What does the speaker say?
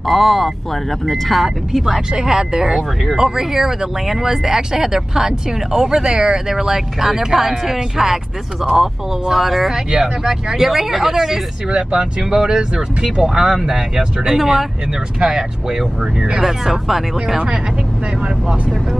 All flooded up on the top, and people actually had their over here where the land was, they actually had their pontoon over there. They were like on their pontoon and kayaks. This was all full of water. Yeah, in their backyard. Yeah, right here. Oh, there it is. See where that pontoon boat is? There was people on that yesterday, and there was kayaks way over here. Yeah. That's so funny. Looking at I think they might have lost their boat.